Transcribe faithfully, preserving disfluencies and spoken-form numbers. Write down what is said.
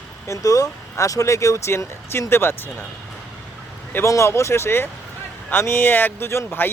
কিন্তু আসলে কেউ চিনতে পারছে না। এবং অবশেষে আমি এক দুজন ভাই।